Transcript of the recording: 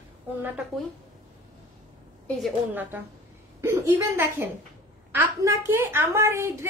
ওড়নাটা কই? এই যে ওড়নাটা। ইভেন দেখেন, আপনাকে আমার এই